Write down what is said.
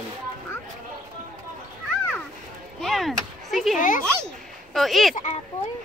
Yan. Sige. Oh, eat. Apple.